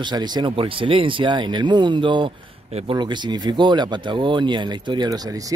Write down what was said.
Salesiano por excelencia en el mundo, por lo que significó la Patagonia en la historia de los salesianos.